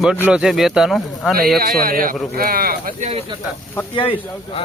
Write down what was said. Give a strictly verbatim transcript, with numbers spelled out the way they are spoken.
બદલો છે બેતાનો, આને એકસો ને એક રૂપિયા. સત્યાવીસ.